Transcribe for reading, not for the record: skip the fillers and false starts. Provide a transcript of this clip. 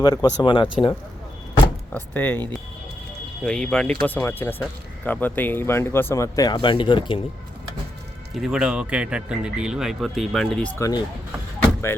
కోసం అని వస్తే ఇది ఈ బండి కోసం వచ్చిన సార్. కాకపోతే ఈ బండి కోసం వస్తే ఆ బండి దొరికింది. ఇది కూడా ఓకే అయ్యేటట్టుంది డీలు. అయిపోతే ఈ బండి తీసుకొని.